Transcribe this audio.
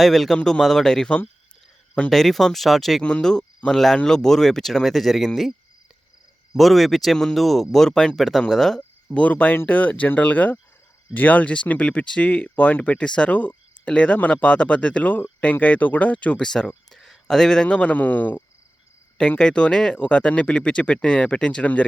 Hi, welcome to Madhava dairy farm. మన dairy farm start చేయకముందు మన ల్యాండ్లో బోర్ వేయించడం అయితే జరిగింది. బోరు వేపించే ముందు బోర్ పాయింట్ పెడతాం కదా. బోర్ పాయింట్ జనరల్గా జియాలజిస్ట్ని పిలిపించి పాయింట్ పెట్టిస్తారు, లేదా మన పాత పద్ధతిలో టెంకాయతో కూడా చూపిస్తారు. అదేవిధంగా మనము టెంకాయతోనే ఒక అతన్ని పిలిపించి పెట్టించడం జరిగింది.